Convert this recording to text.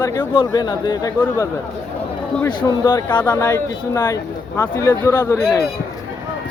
কেউ বলবে না যে এটা গরু বাজার। খুবই সুন্দর, কাদা নাই, কিছু নাই, হাসিলের জোরাজোরি নাই।